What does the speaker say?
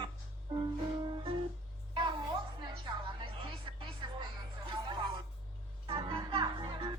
Диалог сначала, она здесь остается. Она упала. Да-да-да.